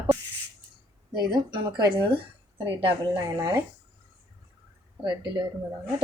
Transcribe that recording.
ഇത് നമുക്ക് വരുന്നത് 399 ആണ്. റെഡിൽ വരുന്നതാണ് കേട്ടോ.